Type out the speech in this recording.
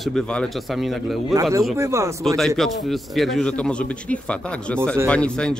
Przybywa, ale czasami nagle ubywa Nagle dużo. Ubywa, słuchajcie. Tutaj Piotr stwierdził, że to może być lichwa, tak? Że pani sędzia.